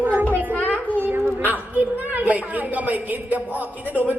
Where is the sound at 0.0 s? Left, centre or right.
Right.